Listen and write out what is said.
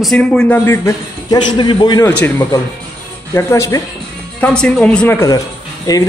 Bu senin boyundan büyük mü? Gel şurada bir boyunu ölçelim bakalım. Yaklaş bir. Tam senin omuzuna kadar. Evde.